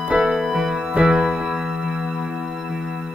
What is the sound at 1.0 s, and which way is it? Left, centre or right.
Music, right.